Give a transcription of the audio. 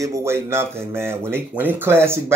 Give away nothing, man. When it classic.